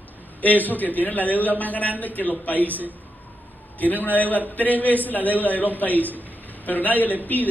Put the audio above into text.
Esos que tienen la deuda más grande que los países, tienen una deuda tres veces la deuda de los países, pero nadie le pide.